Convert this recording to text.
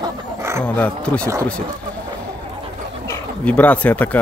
О, да, трусит, трусит. Вібрація така.